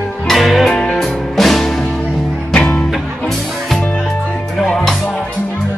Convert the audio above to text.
You know, I saw two.